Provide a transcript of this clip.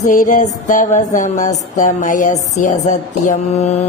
शिरस्तव समस्तमयस्य सत्यम्।